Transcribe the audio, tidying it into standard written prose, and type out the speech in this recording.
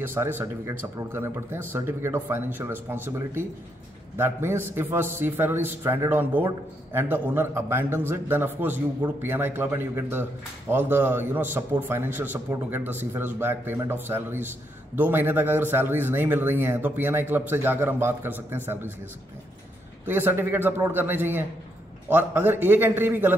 ये सारे certificates upload करने पड़ते हैं। Certificate of financial responsibility, that means if a seafarer is stranded on board and the owner abandons it, then of course you go to P&I club and you get all the support, financial support to get the seafarers back, payment of salaries. 2 महीने तक अगर salaries नहीं मिल रही हैं तो P&I club से जाकर हम बात कर सकते हैं, सैलरीज ले सकते हैं। तो ये सर्टिफिकेट्स अपलोड करने चाहिए। और अगर एक एंट्री भी गलत